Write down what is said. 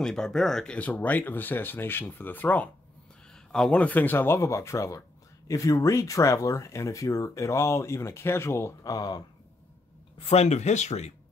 Barbaric as a rite of assassination for the throne. One of the things I love about Traveller, if you read Traveller, and if you're at all even a casual friend of history,